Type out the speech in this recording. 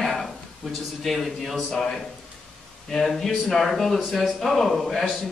Which is a daily deal site. And here's an article that says, oh, Ashton.